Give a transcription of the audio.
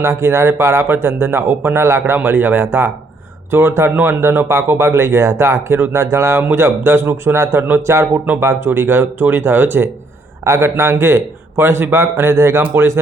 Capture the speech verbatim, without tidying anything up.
કિનારે પાળા પર ચંદનના ઉપરના લાકડા મળી આવ્યા હતા. ચોરો થડનો અંદરનો પાકો ભાગ લઈ ગયા હતા. ખેડૂતના જણાવ્યા મુજબ દસ વૃક્ષોના થડનો ચાર ફૂટનો ભાગ ચોરી ગયો ચોરી થયો છે. આ ઘટના અંગે ફોરેસ્ટ વિભાગ અને દહેગામ પોલીસને.